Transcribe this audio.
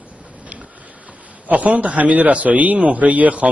آخوند حمید رسایی مهره.